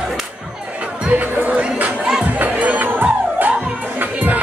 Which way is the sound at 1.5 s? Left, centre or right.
Right.